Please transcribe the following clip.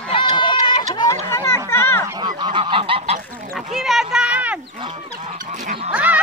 ¡Aquí vengan!